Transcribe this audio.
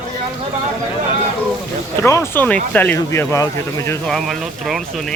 341 રૂપિયા ભાવ છે. તમે જોશો આ માલનો 300.